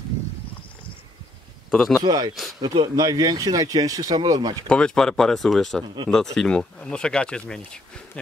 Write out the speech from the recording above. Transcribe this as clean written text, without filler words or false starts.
To też Słuchaj, no to największy, najcięższy samolot Maćka. Powiedz parę słów jeszcze do filmu. Muszę gacie zmienić.